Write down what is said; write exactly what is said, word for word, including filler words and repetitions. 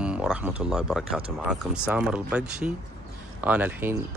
ورحمة الله وبركاته. معاكم سامر البقشي. أنا الحين.